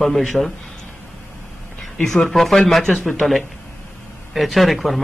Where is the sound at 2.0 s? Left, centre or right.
Centre.